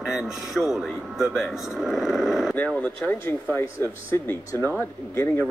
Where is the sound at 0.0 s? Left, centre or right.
Centre.